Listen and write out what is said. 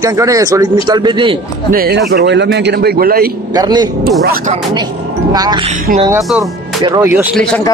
Kan kani solid metal bed ni. Ni ina tor way lami ang kinabay walay. Karne. Tura karne. Nga. Nga tor. Pero useless ang.